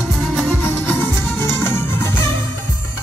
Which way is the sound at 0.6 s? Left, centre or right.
Left.